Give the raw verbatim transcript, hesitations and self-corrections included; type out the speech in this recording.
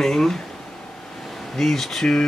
These two.